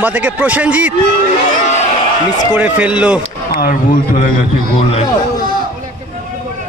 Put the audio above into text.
থেকে প্রসেনজিৎ মিস করে ফেললো। আর বল চলে গেছে গোল লাইন।